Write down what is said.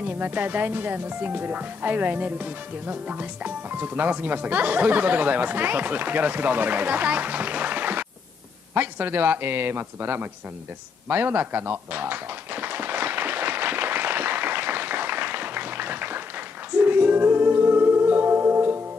にまた第2弾のシングル「愛はエネルギー」っていうの出ました。ちょっと長すぎましたけど、そういうことでございますので、一つよろしくどうぞお願いいたします。はい、それでは、松原マキさんです。真夜中のドアド。